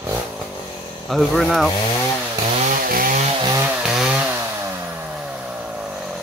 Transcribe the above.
Over and out.